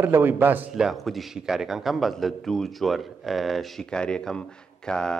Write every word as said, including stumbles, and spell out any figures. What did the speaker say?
لەوەی باس لە خودی شیکاریەکان کەم، باس لە دوو جۆر شیکاریەکەم کە.